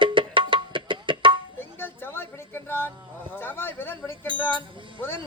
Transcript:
திங்கள் செவ்வாய் பிடிக்கின்றான், செவ்வாய் புதன் பிடிக்கின்றான், புதன்.